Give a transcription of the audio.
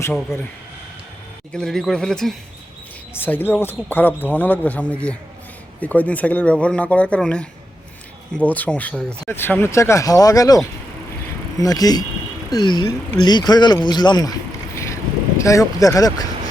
সহকারে cycle ready করে ফেলেছি। সাইকেলের অবস্থা খুব খারাপ, ধোয়ানো লাগবে সামনে গিয়ে। এই কয়েকদিন সাইকেলের ব্যবহার না করার কারণে বহুত সমস্যা হয়ে গেছে। সামনের চাকা হাওয়া গেল নাকি লিক হয়ে গেল বুঝলাম না। যাই হোক, দেখা যাক।